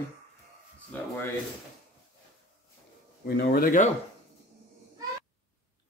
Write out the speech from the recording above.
So that way we know where they go.